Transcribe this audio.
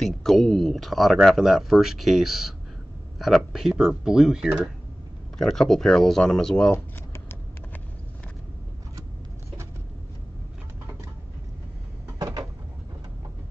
The gold autograph in that first case. Got a paper blue here. Got a couple parallels on him as well.